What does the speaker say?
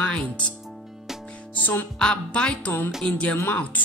Mind. Some are bithumb in their mouth.